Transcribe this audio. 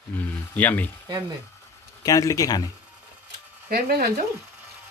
Yummy. Yummy. क्यानाले के खाने? फेरि पनि खान्छौ?